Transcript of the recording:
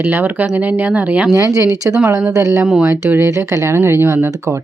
എല്ലാവർക്കും അങ്ങനെ തന്നെയാണെന്നറിയാം. ഞാൻ ജനിച്ചതും വളർന്നതെല്ലാം മൂവാറ്റുപുഴയിൽ, കല്യാണം കഴിഞ്ഞ് വന്നത്.